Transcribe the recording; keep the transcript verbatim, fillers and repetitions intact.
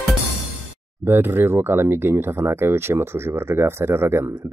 በድሬ ሮቃ ለሚገኙ ተፈናቃዮች የመቶ ሺህ ብር ድጋፍ ተደረገ።